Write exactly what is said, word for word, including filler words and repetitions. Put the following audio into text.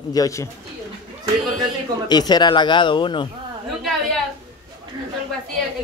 Yoshi. Sí, porque sí come. Y ser halagado uno. Nunca había algo así.